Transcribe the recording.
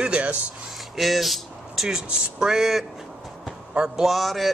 Do this is to spray it or blot it.